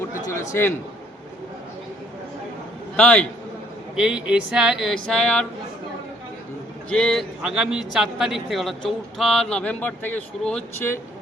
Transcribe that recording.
করতে চলেছেন। তাই এই এসআইআর যে আগামী 4 তারিখ থেকে, অর্থাৎ 4 নভেম্বর থেকে শুরু হচ্ছে।